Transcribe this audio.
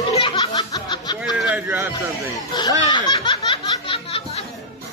Where did I drop something? Where?